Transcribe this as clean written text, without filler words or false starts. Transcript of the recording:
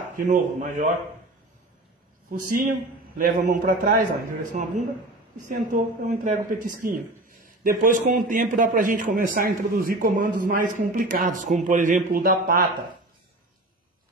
De novo, major, focinho, leva a mão para trás, ó, em direção à bunda, e sentou, eu entrego o petisquinho. Depois, com o tempo, dá pra gente começar a introduzir comandos mais complicados, como por exemplo o da pata.